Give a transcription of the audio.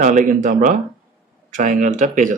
তাহলে কিন্তু আমরা ট্রায়াঙ্গেলটা পেয়ে যাচ্ছি।